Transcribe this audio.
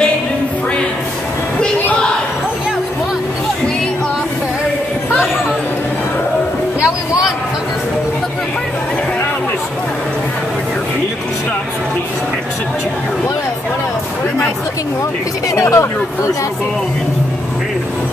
Made new friends. We won! Oh yeah, we won. We are. Yeah, we won. Now listen. When your vehicle stops, please exit to your What a nice looking room. Take all your personal belongings and